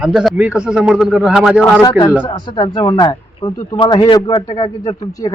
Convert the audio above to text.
आमच्या मी कसं समर्थन करणार, हा माझ्यावर आरोप केलेला. असं त्यांचं म्हणणं आहे. परंतु तुम्हाला हे योग्य वाटतं का की जर तुमची